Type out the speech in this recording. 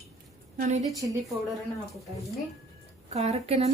ನಾನು ಇಲ್ಲಿ ಚಿಲ್ಲಿ ಪೌಡರನ್ನು ಹಾಕೋತಾ ಇದ್ದೀನಿ. ಖಾರಕ್ಕೆ ನಾನು.